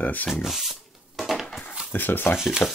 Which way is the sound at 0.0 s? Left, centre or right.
Left.